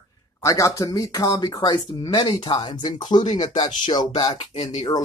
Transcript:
I got to meet Combichrist many times, including at that show back in the early